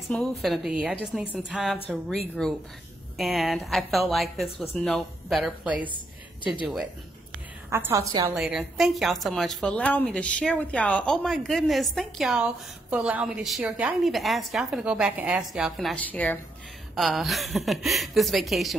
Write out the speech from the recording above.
Move finna be. I just need some time to regroup, and I felt like this was no better place to do it. I'll talk to y'all later. Thank y'all so much for allowing me to share with y'all. Oh my goodness. Thank y'all for allowing me to share with y'all. I didn't even ask y'all. I'm gonna go back and ask y'all, can I share this vacation?